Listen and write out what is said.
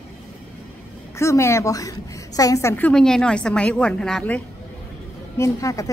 คือแม่บ่ ใส่จั่งซั้นคือแม่ใหญ่น้อยสมัยอ้วนขนาดเลย นินทากระเท